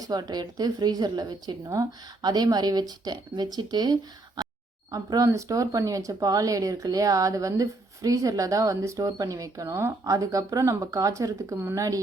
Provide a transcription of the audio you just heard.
Water எடுத்து ஃப்ரீசரில் வச்சிடணும். அதே மாதிரி வச்சுட்டு அப்புறம் அந்த ஸ்டோர் பண்ணி வச்ச பால் ஏடு இருக்கு இல்லையா, அது வந்து ஃப்ரீசரில் தான் வந்து ஸ்டோர் பண்ணி வைக்கணும். அதுக்கப்புறம் நம்ம காய்ச்சறதுக்கு முன்னாடி.